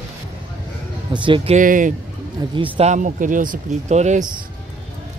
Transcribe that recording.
Así que aquí estamos, queridos suscriptores.